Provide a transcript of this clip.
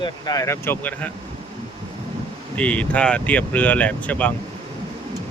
อนได้รับชมกันนะฮะ ที่ท่าเทียบเรือแหลมฉบัง